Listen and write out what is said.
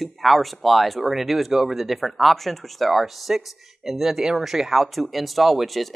Power supplies. What we're going to do is go over the different options, which there are 6, and then at the end we're going to show you how to install, which is